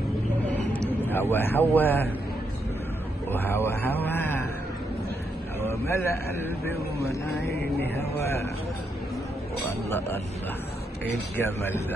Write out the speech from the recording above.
هوا هوا وهوا هوا هوا ملأ قلبي وملأ عيني هوا، والله الله إيه الجمال ده.